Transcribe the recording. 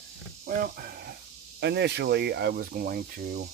Well, initially I was going to